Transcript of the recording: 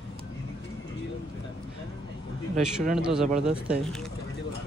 Restaurant तो ज़बरदस्त है।